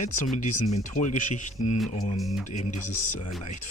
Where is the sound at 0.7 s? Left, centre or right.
Left.